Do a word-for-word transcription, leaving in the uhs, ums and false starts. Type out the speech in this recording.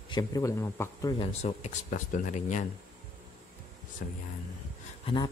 Siyempre, wala namang factor yan. So, x plus two na rin yan. So, yan. Hanapin.